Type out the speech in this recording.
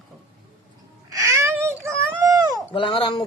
বলে আমার আম্মু।